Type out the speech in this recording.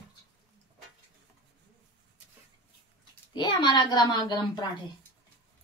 ये हमारा गर्मा गर्म पराठे।